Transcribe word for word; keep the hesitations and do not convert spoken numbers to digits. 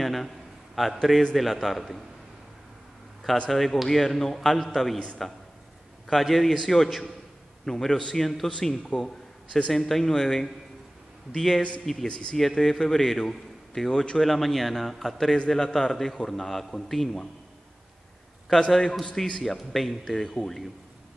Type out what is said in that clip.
A tres de la tarde. Casa de Gobierno Alta Vista, calle dieciocho, número ciento cinco, sesenta y nueve, diez y diecisiete de febrero, de ocho de la mañana a tres de la tarde, jornada continua. Casa de Justicia, veinte de julio.